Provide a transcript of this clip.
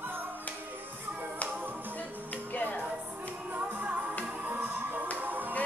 Good girl.